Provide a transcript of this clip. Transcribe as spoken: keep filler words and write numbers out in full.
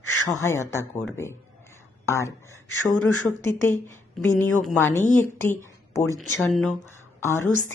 সহায়তা করবে। আর সৌরশক্তিতে বিনিয়োগ মানেই একটি পরিচ্ছন্ন, আরও।